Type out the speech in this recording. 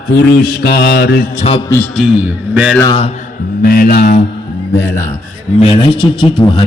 পুরস্কার 26টি। মেলা মেলা মেলা মেলায় চলছে 2000।